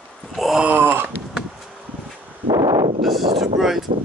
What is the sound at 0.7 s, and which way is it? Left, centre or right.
Wail, right.